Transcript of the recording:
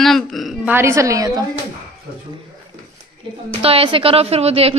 ना भारी से लिए तो ऐसे करो फिर वो देख।